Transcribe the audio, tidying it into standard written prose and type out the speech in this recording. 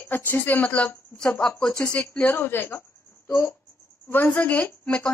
अच्छे से, मतलब सब आपको अच्छे से क्लियर हो जाएगा। तो वंस अगेन मैं।